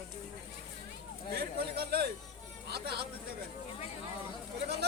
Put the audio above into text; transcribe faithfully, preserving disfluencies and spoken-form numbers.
বের করে করলে হাতে হাত দেবেন।